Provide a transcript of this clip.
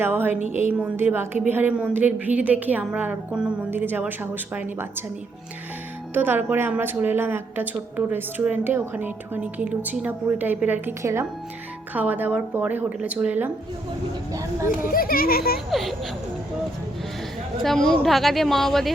যাওয়া হয়নি। এই মন্দির বাঁকে বিহারী মন্দিরের ভিড় দেখে আমরা আর কোনো মন্দিরে যাওয়ার সাহস পাইনি বাচ্চা নিয়ে। তো তারপরে আমরা চলে এলাম একটা ছোট্ট রেস্টুরেন্টে, ওখানে একটুখানি কি লুচি না পুরি টাইপের আর কি খেলাম। খাওয়া দাওয়ার পরে হোটেলে চলে এলাম। সব মুখ ঢাকা দিয়ে মাওবাদী।